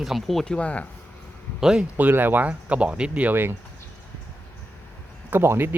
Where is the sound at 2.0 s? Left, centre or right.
Right.